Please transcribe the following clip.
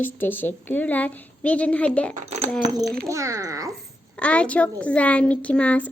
Teşekkürler. Verin hadi. Ver Lia hadi. Ay, çok güzel Mickey Mouse.